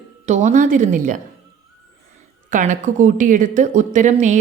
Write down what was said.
തോന്നാതിരുന്നില്ല. കണക്കു കൂട്ടിയെടുത്ത് ഉത്തരം.